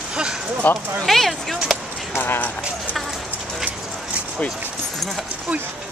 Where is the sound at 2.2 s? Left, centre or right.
Left.